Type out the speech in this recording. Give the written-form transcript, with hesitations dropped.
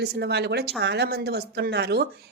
తెలిసిన వాళ్ళు కూడా చాలా మంది వస్తున్నారు.